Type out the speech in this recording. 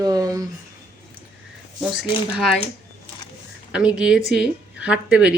তো মুসলিম ভাই, আমি গিয়েছি হাঁটতে।